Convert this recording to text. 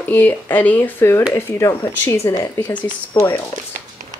Eat any food if you don't put cheese in it because he's spoiled.